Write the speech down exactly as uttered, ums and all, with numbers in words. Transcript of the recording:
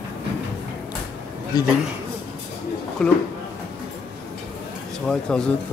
Didim Club zweitausend.